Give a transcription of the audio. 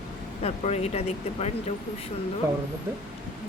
তারপরে এটা দেখতে পারেন, এটাও খুব সুন্দর। ফ্লাওয়ারের মধ্যে।